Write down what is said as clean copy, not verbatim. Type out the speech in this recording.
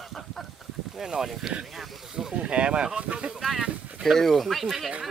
แน่นอนจริงๆลูกทุ่งแท้มาก โอเคอยู่